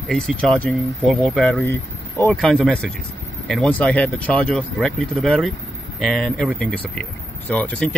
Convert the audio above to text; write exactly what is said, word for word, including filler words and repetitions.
A C charging, twelve volt battery, all kinds of messages. And once I had the charger directly to the battery, and everything disappeared. So just in case.